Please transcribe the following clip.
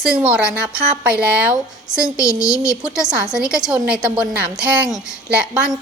ซึ่งมรณภาพไปแล้ว ซึ่งปีนี้มีพุทธศาสนิกชนในตำบลหนามแท่ง และบ้าน